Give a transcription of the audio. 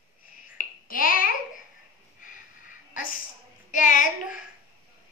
Then.